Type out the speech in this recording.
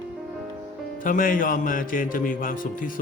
ถ้าแม่ยอมมาเจนจะมีความสุขที่สุด